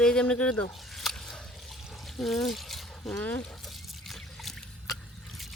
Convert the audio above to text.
এই যেমনি করে দাও। হুম হুম।